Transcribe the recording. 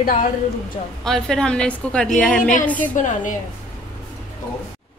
डाल रही हूँ, रुक जाओ। और फिर हमने इसको कर लिया है मिक्स। पैनकेक बनाने हैं। तो?